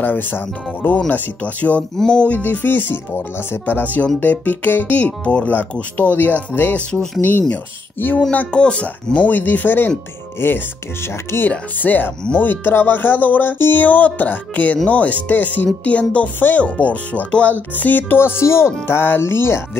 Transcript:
Atravesando por una situación muy difícil por la separación de Piqué y por la custodia de sus niños. Y una cosa muy diferente es que Shakira sea muy trabajadora y otra que no esté sintiendo feo por su actual situación. Thalía.